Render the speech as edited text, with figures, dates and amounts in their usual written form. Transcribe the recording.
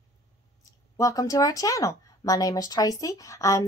Welcome to our channel. My name is Tracy. I'm